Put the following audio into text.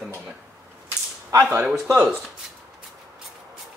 The moment. I thought it was closed.